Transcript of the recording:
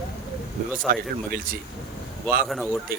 விவசாயிகள் மகிழ்ச்சி. வாகன ஓட்டிகள்.